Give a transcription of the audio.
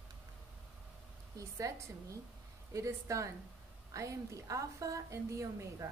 He said to me, "It is done. I am the Alpha and the Omega,